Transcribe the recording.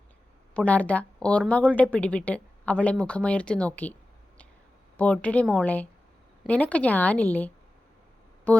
പുണർദ ഓർമ്മകളുടെ പിടിവിട്ട് അവളെ മുഖമുയർത്തി നോക്കി. പോട്ടെടി മോളെ, നിനക്ക് ഞാനില്ലേ?